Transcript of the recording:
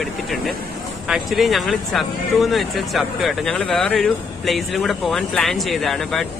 എടുത്തിട്ടുണ്ട്. ആക്ച്വലി ഞങ്ങൾ ചത്തു എന്ന് വെച്ചാൽ ചത്തു കേട്ടോ. ഞങ്ങൾ വേറൊരു പ്ലേസിലും കൂടെ പോകാൻ പ്ലാൻ ചെയ്തതാണ്. ബട്ട്